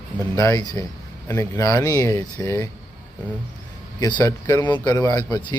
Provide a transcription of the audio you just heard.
બંધાય છે. અને જ્ઞાની એ છે કે સત્કર્મો કરવા પછી.